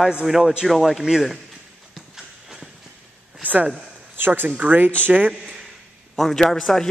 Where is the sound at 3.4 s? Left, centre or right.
Right.